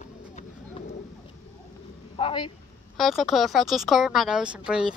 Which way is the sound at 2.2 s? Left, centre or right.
Centre.